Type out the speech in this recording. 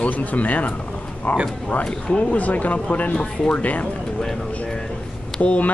Goes into mana. Alright, who was I gonna put in before damage? Full.